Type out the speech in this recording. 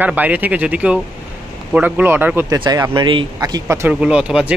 আর বাইরে থেকে যদি কেউ প্রোডাক্টগুলো অর্ডার করতে চায়, আপনার এই আকিক পাথরগুলো অথবা যে